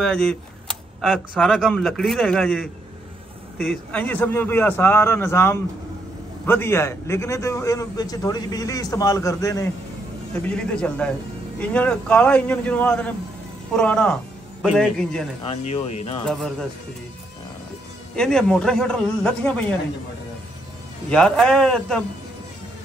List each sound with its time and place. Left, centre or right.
0.0 s a man's voice: centre
15.4 s speech: left
16.3 s speech: centre
18.1 s speech: centre
21.1 s speech: centre